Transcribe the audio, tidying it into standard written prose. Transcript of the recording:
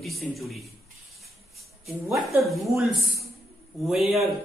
Century. What the rules were